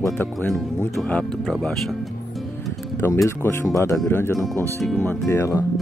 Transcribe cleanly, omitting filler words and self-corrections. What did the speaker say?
Água está correndo muito rápido para baixo. Então mesmo com a chumbada grande eu não consigo manter ela.